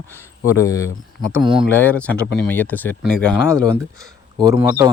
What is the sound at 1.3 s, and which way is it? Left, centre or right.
Speech, centre.